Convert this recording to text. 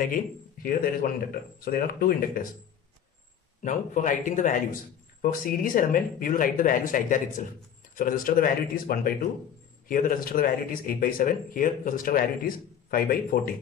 Again, here there is one inductor. So there are two inductors. Now for writing the values, for series element we will write the values like that itself. So resistor the value it is 1 by 2. Here the resistor the value it is 8 by 7. Here resistor value it is 5 by 14.